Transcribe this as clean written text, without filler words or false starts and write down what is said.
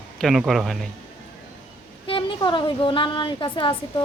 কেন করা হয় নাই? কেমনি করা হইব, নানা নানির কাছে আছি তো।